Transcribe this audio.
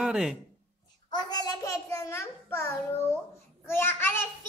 Are? O să le pieptănăm părul, că ea are.